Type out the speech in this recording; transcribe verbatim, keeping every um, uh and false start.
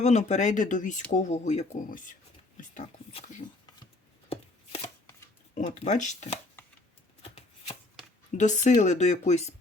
Воно перейде до військового якогось. Ось так вам скажу. От, бачите? До сили, до якоїсь.